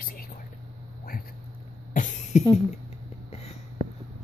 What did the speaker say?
The acorn? Where?